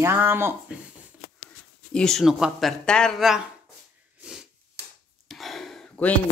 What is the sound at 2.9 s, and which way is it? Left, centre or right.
Speech, centre.